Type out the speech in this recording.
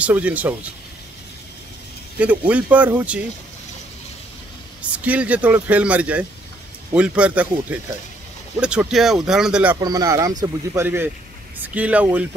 ସବୁ ଜିନିଷ ହେଉଛି। କିନ୍ତୁ will power ହେଉଛି, ସ୍କିଲ୍ ଯେତେବେଳେ ଫେଲ୍ ମାରିଯାଏ, will power ତାକୁ ଉଠେଇଥାଏ। ଗୋଟେ ଛୋଟିଆ ଉଦାହରଣ ଦେଲେ ଆପଣମାନେ ଆରାମସେ ବୁଝିପାରିବେ ସ୍କିଲ୍ ଆଉ ୱିଲ୍.